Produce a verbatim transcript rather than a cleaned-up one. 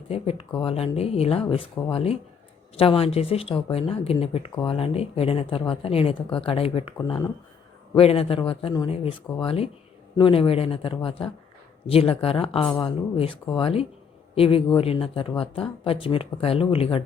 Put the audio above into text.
అయితే పెట్టుకోవాలండి. ఇలా వేసుకోవాలి. స్టవ్ ఆన్ చేసి స్టవ్ పైన గిన్నె పెట్టుకోవాలండి. వేడైన తర్వాత నేనైతే ఒక కడాయి పెట్టుకున్నాను. వేడైన తర్వాత నూనె వేసుకోవాలి. నూనె వేడైన తర్వాత జీలకర్ర, ఆవాలు వేసుకోవాలి. ఇవి గోలిన తర్వాత పచ్చిమిరపకాయలు, ఉల్లిగడ్డ.